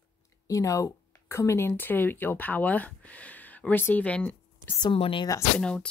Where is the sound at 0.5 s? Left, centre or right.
Left.